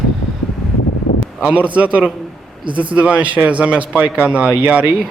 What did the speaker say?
Amortyzator zdecydowałem się zamiast Pajka na Yari.